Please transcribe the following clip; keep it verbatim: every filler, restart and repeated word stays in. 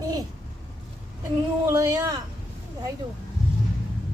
นี่ เป็นงูเลยอ่ะเดี๋ยวให้ดู